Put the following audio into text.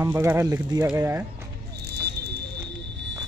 वगैरह लिख दिया गया है।